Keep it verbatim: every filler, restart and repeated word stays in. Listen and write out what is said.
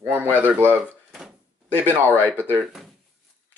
Warm weather glove. They've been all right, but they're